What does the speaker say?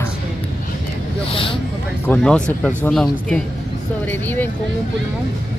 Yo conozco personas. ¿Conoce personas usted? Que sobreviven con un pulmón.